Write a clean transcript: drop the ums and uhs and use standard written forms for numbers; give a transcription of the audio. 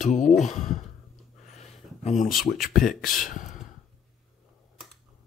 Tool. I'm going to switch picks.